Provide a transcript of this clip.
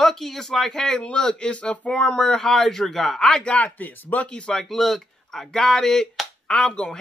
Bucky is like, hey, look, it's a former Hydra guy. I got this. Bucky's like, look, I got it. I'm gonna